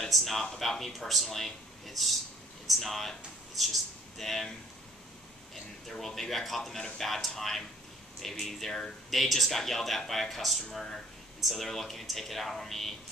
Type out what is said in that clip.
It's not about me personally. It's not. It's just them and their world. Maybe I caught them at a bad time. Maybe they just got yelled at by a customer, and so they're looking to take it out on me.